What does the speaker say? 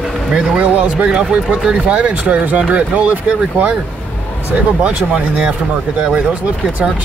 Made the wheel wells big enough, we put 35-inch tires under it. No lift kit required. Save a bunch of money in the aftermarket that way. Those lift kits aren't